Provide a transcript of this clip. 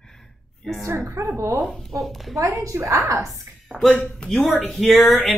Yeah. Mr. Incredible? Well, why didn't you ask? Well, you weren't here, and